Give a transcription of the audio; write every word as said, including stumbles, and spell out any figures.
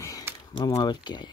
Vamos a ver qué hay.